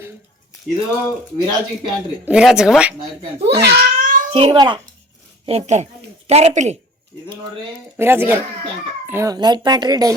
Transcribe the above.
ಇದು ವಿರಾಜಿಗೆ ಪ್ಯಾಂಟ್ ರೀ. ವಿರಾಜಗವ. Night pant. ಸೀರೆ ಬೇಡ ಎತ್ತಾರೆ ಪ್ಯಾರಪಿಲಿ. ಇದು ನೋಡ್ರಿ. ವಿರಾಜ್ಗೆ. ಪ್ಯಾಂಟ್. ಹಾಂ, ನೈಟ್ ಪ್ಯಾಂಟ್ ರೀ ಡೈಲಿ.